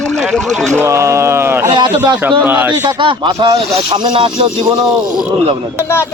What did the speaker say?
আরে এত ব্যস্ত না কাকা, মাথা সামনে না আসলেও জীবনও উঠুন যাবে না।